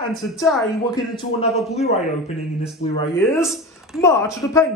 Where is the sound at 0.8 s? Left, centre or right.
Centre.